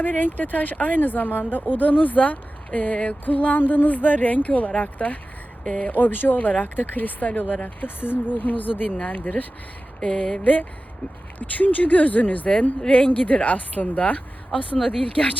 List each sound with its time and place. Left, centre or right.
0.0 s speech: left
3.2 s speech: left
7.9 s speech: left
8.4 s speech: left
10.0 s a sound: left
10.4 s a woman's voice: left